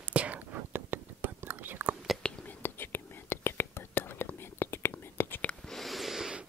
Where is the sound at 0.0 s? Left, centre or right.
Centre.